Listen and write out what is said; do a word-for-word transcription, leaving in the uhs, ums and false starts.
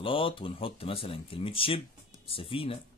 ونحط مثلا كلمة ship، سفينة.